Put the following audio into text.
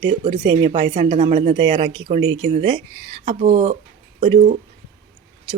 ഒരു സേമിയ പായസമാണ് നമ്മളിന്ന് തയ്യാറാക്കിക്കൊണ്ടിരിക്കുന്നത്. അപ്പോൾ ഒരു